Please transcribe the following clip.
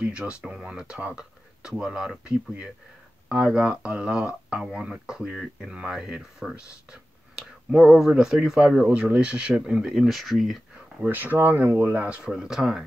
Just don't want to talk to a lot of people yet. I got a lot I want to clear in my head first. Moreover, the 35-year-old's relationship in the industry were strong and will last for the time.